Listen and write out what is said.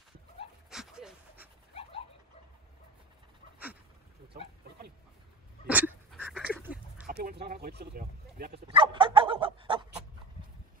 그렇죠. 다시 터닝. 예. 앞에 오면 보상 하나 더 해주셔도 돼요. 내 앞에서 보상.